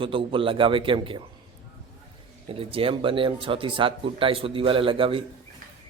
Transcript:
તો ઉપર લગાવે કેમ કેમ? એટલે જેમ બને એમ 6થી 7 ફૂટ ટાઈસો દિવાલે લગાવી.